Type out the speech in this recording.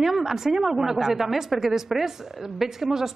Ensenya'm alguna coseta més, perquè després veig que mos has